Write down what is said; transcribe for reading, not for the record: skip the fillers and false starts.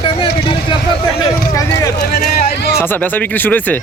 চাচা, বেচা বিক্রি শুরু হয়েছে?